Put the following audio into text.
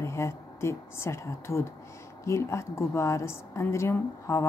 ہٮ۪تھ تہِ سٮ۪ٹھاہ تھوٚد۔ ییٚلہِ اَتھ غُبارَس أنٛدرِم ہوا۔